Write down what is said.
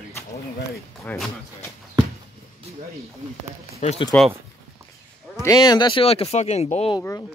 I wasn't ready. All right. Be ready when you stack up the First to 12. Damn, that shit like a fucking bowl, bro.